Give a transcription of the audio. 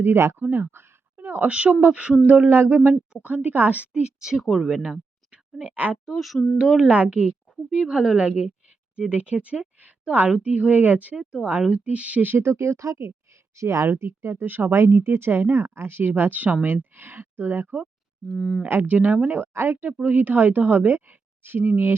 যদি দেখো না, মানে অসম্ভব সুন্দর লাগবে, মানে ওখান থেকে আসতে ইচ্ছে করবে না। মানে এত সুন্দর লাগে, খুবই ভালো লাগে যে দেখেছে। তো আরতি হয়ে গেছে, তো আরতির শেষে তো কেউ থাকে, সেই আরতিটা তো সবাই নিতে চায় না আশীর্বাদ সমেত। তো দেখো একজনা মানে আরেকটা পুরোহিত হয়তো হবে, সিনি নিয়ে।